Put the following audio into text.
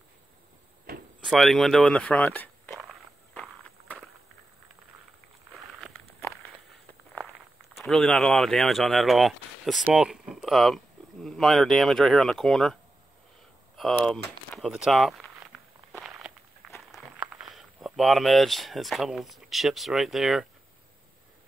Sliding window in the front. Really not a lot of damage on that at all. A small minor damage right here on the corner of the top. Bottom edge has a couple chips right there.